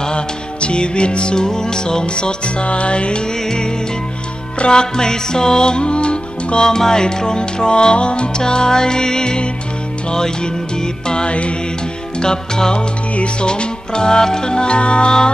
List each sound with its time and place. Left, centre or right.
0.0 s music: left
3.4 s music: left
6.6 s music: left
11.2 s music: left
12.2 s music: left
13.1 s music: left
13.5 s music: left